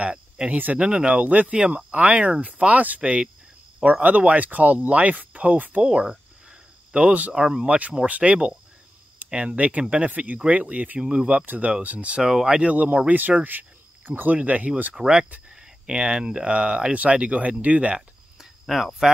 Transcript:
And he said, no, no, no, lithium iron phosphate, or otherwise called LiFePO4, those are much more stable and they can benefit you greatly if you move up to those. And so I did a little more research, concluded that he was correct, and I decided to go ahead and do that. Now, fast